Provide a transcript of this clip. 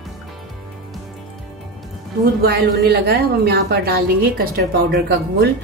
दूध बॉयल होने लगा है। अब हम यहाँ पर डाल देंगे कस्टर्ड पाउडर का घोल।